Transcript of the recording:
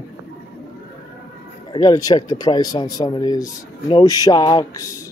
I got to check the price on some of these. No shocks.